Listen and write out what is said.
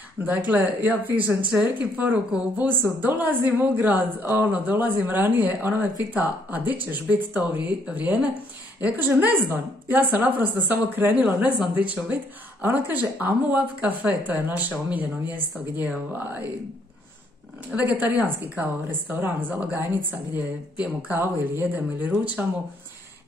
Dakle, ja pišem čerki poruku u busu, dolazim u grad, ono, dolazim ranije, ona me pita, a di ćeš bit to vrijeme? Ja kažem, ne znam, ja sam naprosto samo krenila, ne znam di ću bit. A ona kaže, amo u Up Cafe, to je naše omiljeno mjesto gdje vegetarijanski kao restoran, zalogajnica gdje pijemo kavu ili jedemo ili ručamo.